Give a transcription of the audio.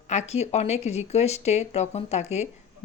আখি অনেক রিকোয়েস্টে তখন তাকে।